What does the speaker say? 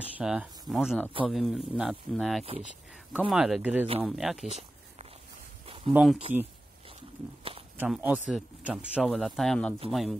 Jeszcze może odpowiem na jakieś komary gryzą, jakieś bąki, czam osy, czam pszczoły latają nad moim.